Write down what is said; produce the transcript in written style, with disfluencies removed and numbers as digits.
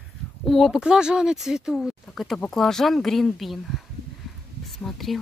О, баклажаны цветут. Так, это баклажан Green Bean. Посмотрел.